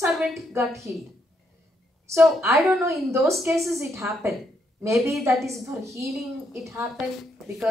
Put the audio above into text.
Servant got healed. So I don't know, in those cases it happened. Maybe that is for healing it happened because.